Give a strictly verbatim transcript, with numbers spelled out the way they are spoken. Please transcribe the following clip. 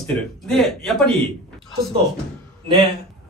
してる。で、やっぱり、ちょっと、ね。